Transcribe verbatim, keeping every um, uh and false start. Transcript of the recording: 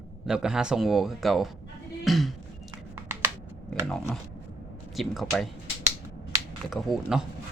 แล้วก็หาช่องโหว่คือเก่า เลื่อนออกเนาะ จิ้มเข้าไป แล้วก็รูดเนาะ